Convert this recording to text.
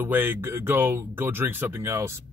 Way, go drink something else.